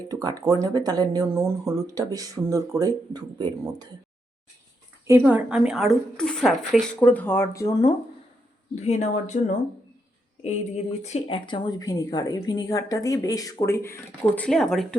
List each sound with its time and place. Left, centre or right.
0.1 s speech: centre
5.0 s a woman's voice: centre
8.7 s speech: left; by 14.9 s centre